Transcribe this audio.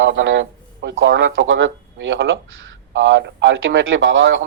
মানে ওই করোনার প্রকোপে ইয়ে হলো। আর আলটিমেটলি বাবা যখন।